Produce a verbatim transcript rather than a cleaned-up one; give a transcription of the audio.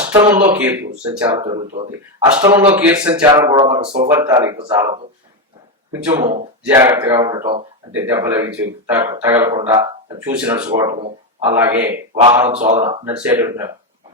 అష్టమంలో కేతు సంచారం జరుగుతోంది. అష్టమంలో కేతు సంచారం కూడా మనకు సుఫలితాలు ఇవ్వజాలదు. కొంచెము జాగ్రత్తగా ఉండటం, అంటే దెబ్బలు అవి తగలకుండా చూసి నడుచుకోవటము, అలాగే వాహనం చోదన నడిచేటప్పుడు.